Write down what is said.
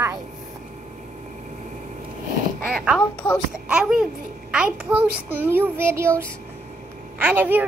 And I'll post I post new videos, and if you're